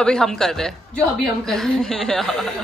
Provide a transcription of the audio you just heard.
अभी हम कर रहे हैं। जो अभी हम कर रहे हैं।